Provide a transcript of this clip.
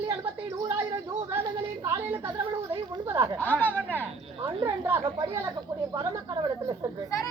80 100,000 வேதங்களையும் காலையில கதிரவனும் உதவி முன்பதாக அன்றன்றாக படியளக்கக்கூடிய பரம கடவுளத்தில் சென்று.